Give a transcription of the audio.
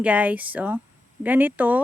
Guys, oh. Ganito.